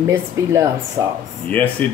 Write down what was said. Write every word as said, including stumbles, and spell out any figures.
Miss Beloved sauce. Yes, it